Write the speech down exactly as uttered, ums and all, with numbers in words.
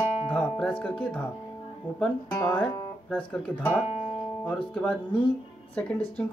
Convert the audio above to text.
धा, प्रेस करके धा, ओपन पा है, प्रेस करके धा, और उसके बाद नी सेकंड स्ट्रिंग।